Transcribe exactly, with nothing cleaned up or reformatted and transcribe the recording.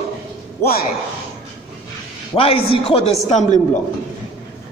Why? Why is he called a stumbling block?